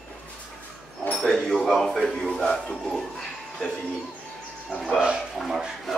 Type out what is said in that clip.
On fait du yoga, on fait du yoga, tout court. C'est fini. On va, on marche.